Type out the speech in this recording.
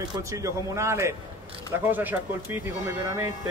In Consiglio Comunale la cosa ci ha colpiti come veramente.